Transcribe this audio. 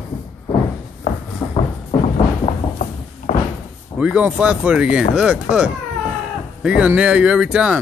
We going flat-footed again. Look, look. He's gonna nail you every time.